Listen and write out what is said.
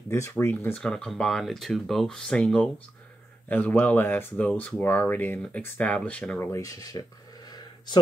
This reading is going to combine the two, both singles as well as those who are already established in a relationship. So